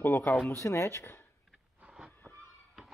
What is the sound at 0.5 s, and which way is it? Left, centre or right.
Speech, left.